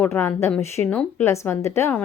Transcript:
போடுற அந்த மிஷினும் ப்ளஸ் வந்துட்டு அவன்.